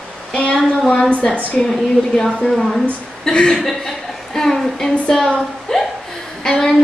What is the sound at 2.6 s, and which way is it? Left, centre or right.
Speech, centre.